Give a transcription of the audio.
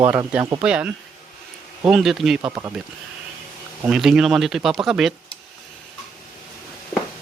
Warantian ko pa yan kung dito nyo ipapakabit. Kung hindi nyo naman dito ipapakabit,